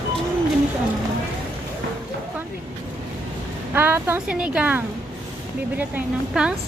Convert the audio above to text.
Hindi mo siya ano. Pang sinigang. Bibili tayo ng pang